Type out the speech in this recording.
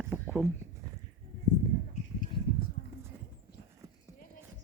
Bu kum.